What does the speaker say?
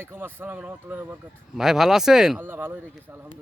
ওয়ালাইকুম আসসালাম রহমতুল্লাহ বরকাত। ভাই ভালো আছেন? আল্লাহ ভালোই রেখেছে, আলহামদুলিল্লাহ।